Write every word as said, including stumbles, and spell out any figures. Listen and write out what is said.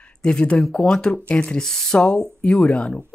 devido ao encontro entre Sol e Urano.